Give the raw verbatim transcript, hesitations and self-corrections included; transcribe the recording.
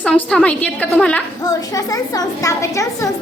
संस्था माहिती आहेत का तुम्हाला? हो, श्वसन संस्था, पचन संस्था.